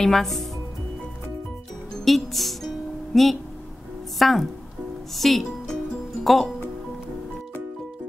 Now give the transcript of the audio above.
います。1、2、3、4、5。